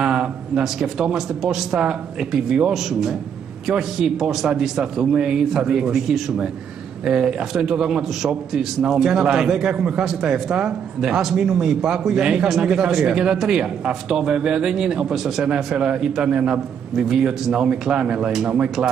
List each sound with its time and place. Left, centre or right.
0.0 s a man's voice: centre
9.8 s a man's voice: centre
15.4 s a man's voice: centre